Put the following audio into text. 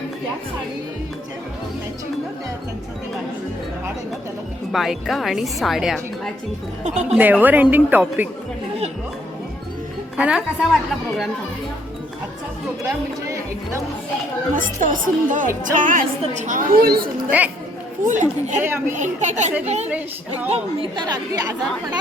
त्या साडीचे मॅचिंग ना, त्या त्यांचं ते बाहेर झाड आहे ना, त्याला. बायका आणि साड्या, never ending topic है ना? कसा वाटला प्रोग्राम? आजचा प्रोग्राम म्हणजे एकदम मस्त, सुंदर, छान, मस्त, छान, सुंदर. ए, फुल हे आम्ही रिफ्रेश. एकदम. मी तर अगदी आजारपणात.